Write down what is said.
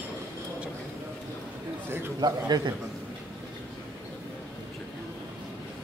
لا، جاي تاني.